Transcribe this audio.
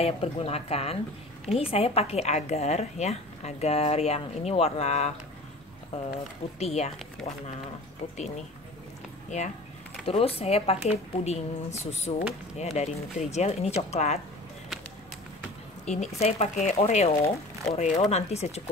Saya pergunakan ini, saya pakai agar ya, agar yang ini warna putih ya, warna putih nih ya. Terus saya pakai puding susu ya dari Nutrijel, ini coklat. Ini saya pakai Oreo nanti